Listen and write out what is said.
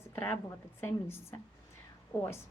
Затребувати це місце. Ось.